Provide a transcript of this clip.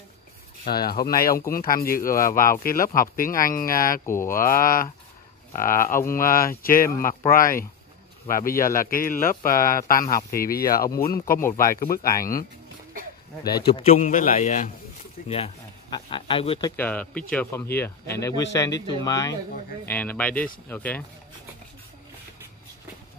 À, hôm nay ông cũng tham dự vào cái lớp học tiếng Anh của ông James McBride và bây giờ là cái lớp tan học thì bây giờ ông muốn có một vài cái bức ảnh để chụp chung với lại yeah. I will take a picture from here and I will send it to mine and by this, okay.